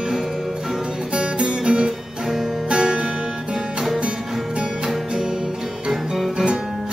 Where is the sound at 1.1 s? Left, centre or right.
Right.